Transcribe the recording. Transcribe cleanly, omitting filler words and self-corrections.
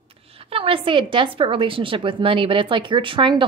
I don't want to say a desperate relationship with money, but it's like you're trying to